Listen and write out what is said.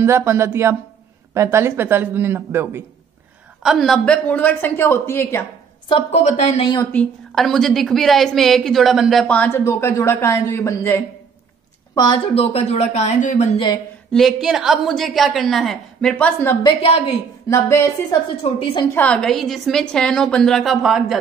15 15 तिया 45, 45 दूनी 90 हो गई। अब 90 पूर्ण वर्ग संख्या होती है क्या? सबको बताए नहीं होती। और मुझे दिख भी रहा है इसमें एक ही जोड़ा बन रहा है, 5 और 2 का जोड़ा कहाँ है जो ये बन जाए, 5 और 2 का जोड़ा कहाँ है जो ये बन जाए। लेकिन अब मुझे क्या करना है, मेरे पास 90 क्या आ गई, 90 ऐसी सबसे छोटी संख्या आ गई जिसमें 6 9 15 का भाग जाता।